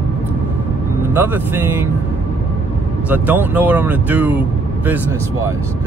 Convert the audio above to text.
Another thing is I don't know what I'm gonna do business-wise.